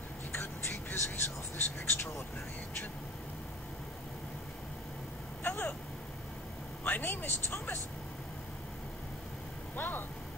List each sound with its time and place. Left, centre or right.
0.3 s whispering: left
1.9 s vehicle: left
5.4 s vehicle: left
6.8 s speech: left
9.8 s vehicle: left